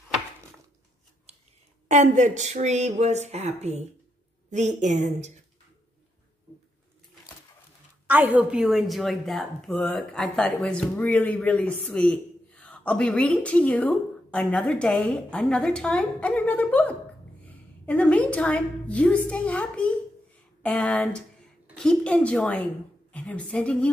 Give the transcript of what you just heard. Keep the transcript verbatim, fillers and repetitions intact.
And the tree was happy. The end. I hope you enjoyed that book. I thought it was really, really sweet. I'll be reading to you another day, another time, and another book. In the meantime, you stay happy and keep enjoying. And I'm sending you